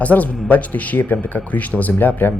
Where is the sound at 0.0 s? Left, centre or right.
Left.